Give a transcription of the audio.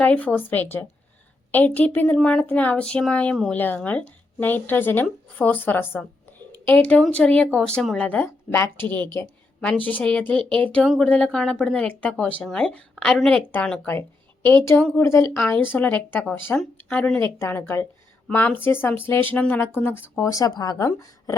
Triphosphate. ATP നിർമ്മാണത്തിന് ആവശ്യമായ മൂലകങ്ങൾ നൈട്രജനും ഫോസ്ഫറസും. ഏറ്റവും ചെറിയ കോശമുള്ളത് ബാക്ടീരിയയ്ക്ക്. മനുഷ്യ ശരീരത്തിൽ ഏറ്റവും കൂടുതൽ കാണപ്പെടുന്ന രക്തകോശങ്ങൾ അരുണരക്താണുക്കൾ. ഏറ്റവും കൂടുതൽ ആയുസ്സുള്ള രക്തകോശം അരുണരക്താണുക്കൾ. മാംസ്യ സംശ്ലേഷണം നടക്കുന്ന കോശഭാഗം.